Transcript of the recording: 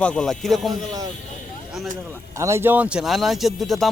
কলা কিরকম? আনাই যাও আনছেন? আনাইচের দুটো দাম।